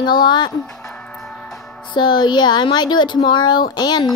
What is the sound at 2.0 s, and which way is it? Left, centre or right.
Speech, left.